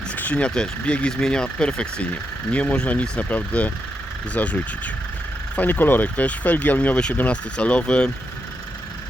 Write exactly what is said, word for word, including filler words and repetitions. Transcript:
Skrzynia też, biegi zmienia perfekcyjnie. Nie można nic naprawdę zarzucić. Fajny kolorek też, felgi aluminiowe siedemnastocalowe.